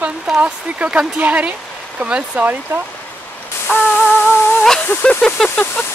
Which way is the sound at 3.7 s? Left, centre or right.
Left.